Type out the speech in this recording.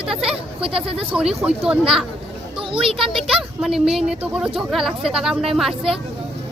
কইতাছে যে সরি হইতো না। তো ওইখান থেকে মানে মেন এত বড় ঝগড়া লাগছে, তারা আমরা মারছে।